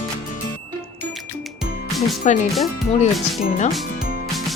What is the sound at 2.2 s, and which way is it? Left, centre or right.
Speech, left.